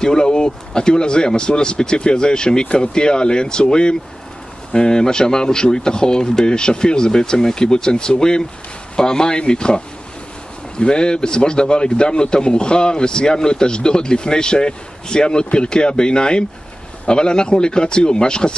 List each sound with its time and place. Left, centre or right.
0.0 s a man's voice: centre